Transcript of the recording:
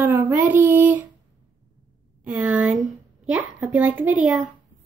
Already. And yeah, hope you like the video.